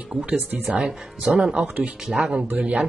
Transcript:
Gutes Design, sondern auch durch klaren, brillanten